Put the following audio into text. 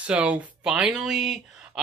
So finally,